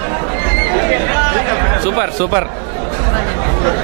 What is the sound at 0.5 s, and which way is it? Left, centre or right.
Chatter, right.